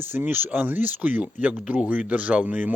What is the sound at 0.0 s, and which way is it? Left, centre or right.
Speech, right.